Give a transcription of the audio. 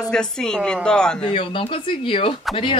Assim, lindona. Deu, não conseguiu. Mariana.